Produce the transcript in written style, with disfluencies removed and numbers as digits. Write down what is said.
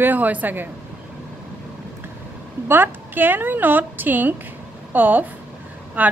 হয় চাগে। But can we not think of